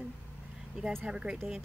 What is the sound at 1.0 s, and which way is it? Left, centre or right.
Speech, centre.